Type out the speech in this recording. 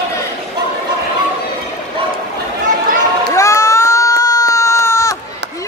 Ja!